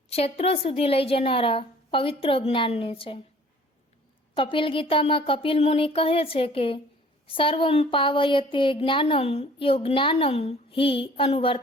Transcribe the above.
ક્ષેત્રો સુધી લઈ જનારા પવિત્ર જ્ઞાનની છે. કપિલ ગીતામાં કપિલ મુનિ કહે છે કે સર્વમ પાવયતે જ્ઞાનમ યો જ્ઞાનમ હિ.